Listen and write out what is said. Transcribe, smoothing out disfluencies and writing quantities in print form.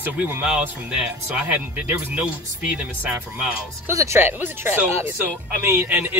So we were miles from that. So I hadn't, there was no speed limit sign for miles. It was a trap. It was a trap, obviously. So I mean, and